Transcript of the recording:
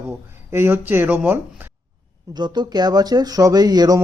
এই হচ্ছে এরোমল, যত ক্যাব আছে সব এই এরো।